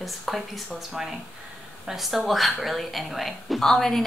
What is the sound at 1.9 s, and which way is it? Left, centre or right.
A woman's voice, centre.